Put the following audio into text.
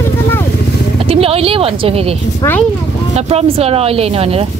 तिमीले अहिले भन्छौ फेरि। ल, प्रमिस गर अहिले होइन भनेर।